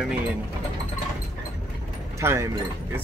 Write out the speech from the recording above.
I mean, timely. You